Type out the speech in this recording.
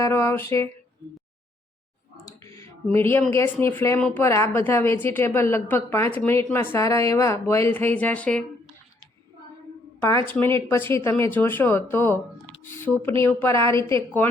આવશે. મીડિયમ ગેસની ફ્લેમ ઉપર આ બધા વેજીટેબલ લગભગ 5 મિનિટમાં સારા એવા બોઇલ થઈ જશે. 5 મિનિટ પછી તમે જોશો તો સૂપની ઉપર આ રીતે કોર્ન.